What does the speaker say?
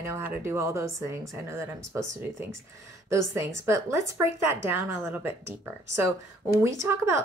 I know how to do all those things. I know that I'm supposed to do those things, but let's break that down a little bit deeper. So when we talk about